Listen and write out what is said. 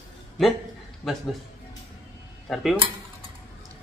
ને? બસ બસ, તાર પીવું?